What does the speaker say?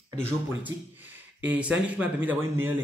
de géopolitique. Et c'est un livre qui m'a permis d'avoir une meilleure